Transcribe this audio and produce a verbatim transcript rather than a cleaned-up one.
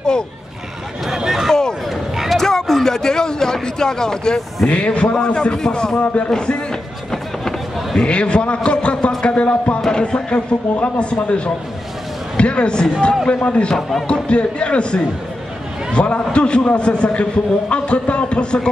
Oh. Oh. Tia babunda te, yo arbitre kaka te. Et voilà, surpassement bien réussi. Et voilà, contre-attaque de la part de Sacré Fumu, ramassement des jambes. Bien réussi, tremblement des jambes, coup de pied bien réussi. Voilà, toujours à ce Sacré Fumu. Entre-temps, après ce